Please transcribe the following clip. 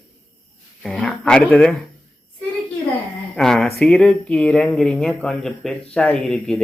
அடுத்தது சிறுகீரை. சிறுகீரைங்கிறீங்க, கொஞ்சம் பெருசாக இருக்குது.